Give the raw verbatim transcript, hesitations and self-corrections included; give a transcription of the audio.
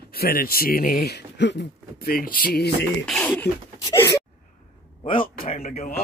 Fettuccine. Big cheesy. Well, time to go up.